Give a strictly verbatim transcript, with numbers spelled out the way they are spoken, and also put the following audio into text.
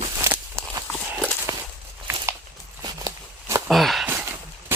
Ah.